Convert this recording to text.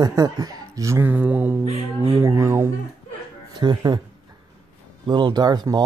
Little Darth Maul.